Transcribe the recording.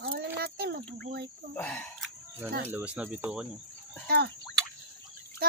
Wala natin, mabubuhay po. Wala na, labas na bitukan niya. Ito.